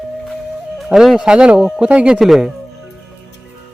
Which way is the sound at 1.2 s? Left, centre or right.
Centre.